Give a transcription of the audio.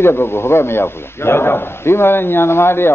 တဲ့ပုဂ္ဂိုလ်ဟိုဘက်မရောက်ဘူးလား။ ရောက်ပါ။ ဒီမှာလည်းဉာဏ်သမားတယောက်။